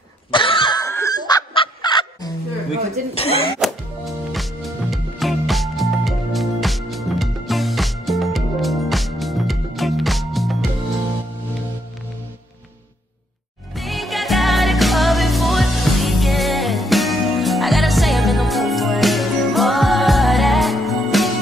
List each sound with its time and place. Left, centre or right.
0.3 s fowl: centre
3.2 s speech: centre
3.5 s music: centre
13.7 s music: centre